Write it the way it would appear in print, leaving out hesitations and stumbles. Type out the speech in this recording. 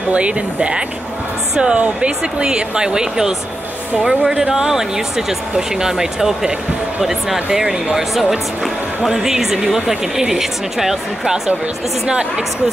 Blade and back. So basically, if my weight goes forward at all, I'm used to just pushing on my toe pick, but it's not there anymore. So it's one of these and you look like an idiot. I'm gonna try out some crossovers. This is not exclusive.